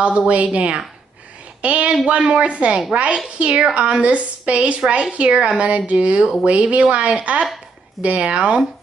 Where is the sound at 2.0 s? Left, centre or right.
Right.